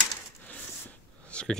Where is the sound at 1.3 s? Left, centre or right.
Left.